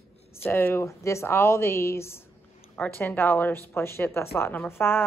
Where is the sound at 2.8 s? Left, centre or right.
Left.